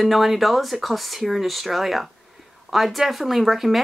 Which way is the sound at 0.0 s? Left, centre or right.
Centre.